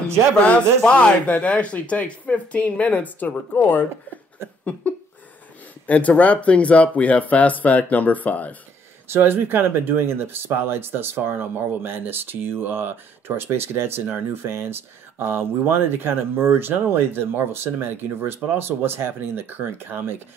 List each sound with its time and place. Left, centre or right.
0.5 s speech: left
5.9 s speech: left
9.0 s speech: right